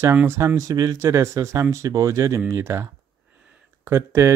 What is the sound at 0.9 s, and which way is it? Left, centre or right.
Speech, right.